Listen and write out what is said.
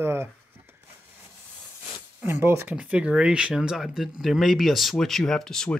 In both configurations. There may be a switch you have to switch.